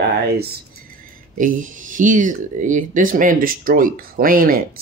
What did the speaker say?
Guys, this man destroyed planets.